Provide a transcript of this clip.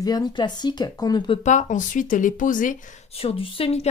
Vernis classique qu'on ne peut pas ensuite les poser sur du semi.